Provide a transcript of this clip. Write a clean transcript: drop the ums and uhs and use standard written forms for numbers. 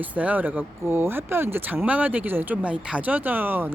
있어요. 그래갖고 햇볕 이제 장마가 되기 전에 좀 많이 다져져.